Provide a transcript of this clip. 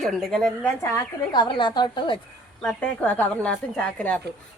ഉണ്ട്. ഞാനെല്ലാം ചാക്കിലും കവറിനകത്തോട്ട് വെച്ച് നട്ടേക്കുവാ, കവറിനകത്തും ചാക്കിനകത്തും.